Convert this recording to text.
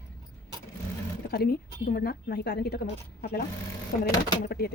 इथं खाली मी दुमडणार नाही, कारण तिथं कमर आपल्याला कमरेला कमरपट्टी येते.